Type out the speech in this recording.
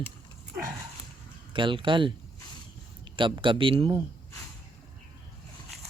Kalkal. Kabkabin mo.